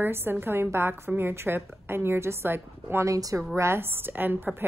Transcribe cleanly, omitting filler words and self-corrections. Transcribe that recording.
Worse than coming back from your trip and you're just like wanting to rest and prepare.